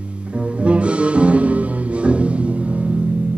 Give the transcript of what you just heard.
(no speech)